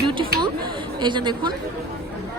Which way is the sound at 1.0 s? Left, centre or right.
Centre.